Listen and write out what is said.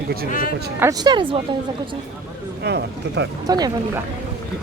Godzinę zapłacili. Ale 4 zł za godzinę. A, to tak. To nie wiem ile.